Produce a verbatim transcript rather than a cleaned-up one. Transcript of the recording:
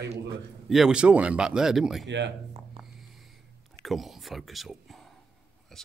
Yeah, we saw one of them back there, didn't we? Yeah. Come on, focus up. That's